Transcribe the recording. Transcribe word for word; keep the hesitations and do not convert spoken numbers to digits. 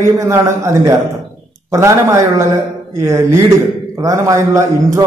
എന്നാണ് അതിന്റെ അർത്ഥം. പ്രധാനമായുള്ള ലീഡുകൾ, പ്രധാനമായുള്ള ഇൻട്രോ.